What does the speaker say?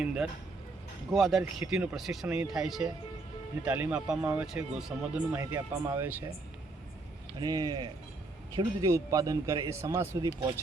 અંદર ગો આધારિત ખેતીનું પ્રશિક્ષણ અહીં થાય છે અને તાલીમ આપવામાં આવે છે, ગો સંવર્ધનની માહિતી આપવામાં આવે છે અને ખેડૂત જે ઉત્પાદન કરે એ સમાજ સુધી પહોંચે.